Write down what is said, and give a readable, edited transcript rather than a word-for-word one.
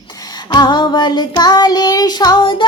আওয়াল কালের সৌদা।